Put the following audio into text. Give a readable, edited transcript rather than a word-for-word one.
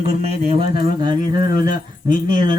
కుర్మే దేవ సర్వకార్యేషు సర్వదా విఘ్నేశ్వర.